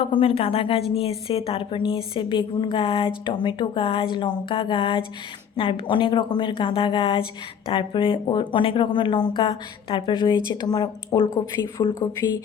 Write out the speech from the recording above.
রকমের গাঁদা গাছ নিয়ে এসছে, তারপর নিয়ে এসছে বেগুন গাছ, টমেটো গাছ, লঙ্কা গাছ, আর অনেক রকমের গাঁদা গাছ, তারপরে অনেক রকমের লঙ্কা, তারপরে রয়েছে তোমার ওলকপি, ফুলকপি।